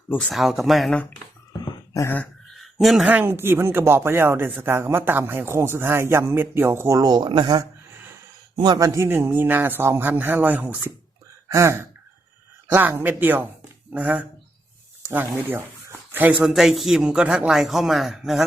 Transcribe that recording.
ลูกสาวกับมาเนาะ นะคะ เงินห้างเมื่อกี้เพิ่นก็บอกไปแล้วเดือนสกาวก็มาตามให้โค้งสุดท้ายย้ำเม็ดเดียวโคโลนะคะ งวดวันที่ 1 มีนา 2565 ล่างเม็ดเดียวนะคะ ล่างเม็ดเดียว ใครสนใจครีมก็ทักไลน์เข้ามานะคะ